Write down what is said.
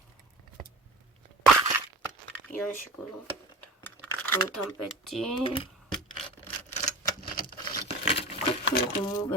이런 식으로 방탄 배지, 커플 고무.